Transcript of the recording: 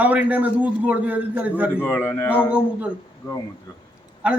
Flowering ટાઈમે દૂધ ગોળ જે અત્યારે દૂધ ગોળ અને ગૌમૂત્ર. ગૌમૂત્ર. અને.